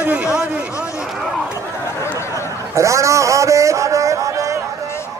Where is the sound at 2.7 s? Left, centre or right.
Right.